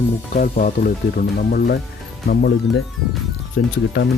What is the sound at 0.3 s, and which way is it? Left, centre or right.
Speech, left.